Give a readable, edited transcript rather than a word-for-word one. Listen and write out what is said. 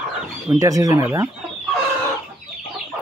Winter season కదా.